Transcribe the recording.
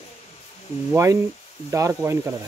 Wine, dark wine colour है।